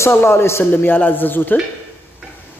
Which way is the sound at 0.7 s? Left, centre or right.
Left.